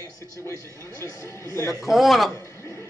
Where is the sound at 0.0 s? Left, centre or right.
Left.